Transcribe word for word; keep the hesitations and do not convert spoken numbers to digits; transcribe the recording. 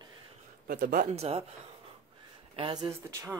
But the button's up, as is the charm.